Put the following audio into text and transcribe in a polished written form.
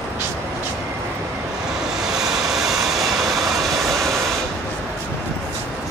(no speech)